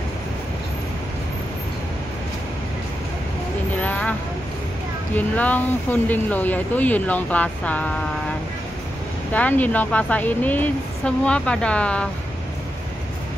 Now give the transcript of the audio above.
Inilah Yuen Long Funding Lo, yaitu Yuen Long Plaza. Dan Yuen Long Plaza ini semua pada